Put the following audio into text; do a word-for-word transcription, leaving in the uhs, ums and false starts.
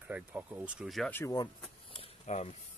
Kreg pocket hole screws. You actually want um,